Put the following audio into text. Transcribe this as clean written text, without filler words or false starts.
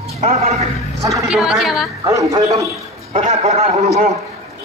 पारम्परिक संस्कृतिको किरावा। है, जो एकदम प्रख्यात कलाकार हुनुहुन्छ।